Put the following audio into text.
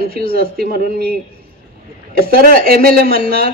Confuse असते, म्हणून मी सरळ MLA म्हणणार.